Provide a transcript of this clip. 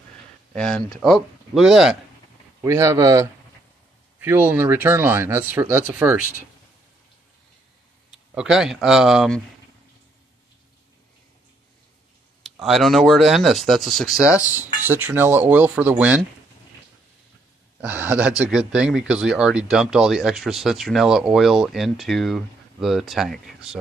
And oh, look at that. We have a fuel in the return line. That's a first. Okay. I don't know where to end this. That's a success. Citronella oil for the win. That's a good thing because we already dumped all the extra citronella oil into the tank.